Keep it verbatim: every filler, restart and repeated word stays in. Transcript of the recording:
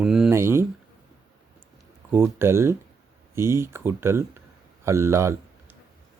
உன்னை கூட்டல் ஈ கூட்டல் அல்லால்.